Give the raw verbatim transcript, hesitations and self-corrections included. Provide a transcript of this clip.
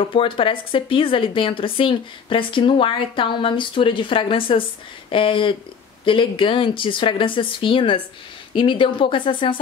Aeroporto, parece que você pisa ali dentro assim, parece que no ar tá uma mistura de fragrâncias é, elegantes, fragrâncias finas, e me deu um pouco essa sensação.